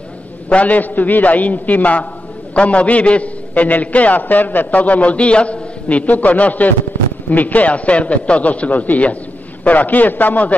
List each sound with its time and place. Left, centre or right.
0.5 s a man's voice: left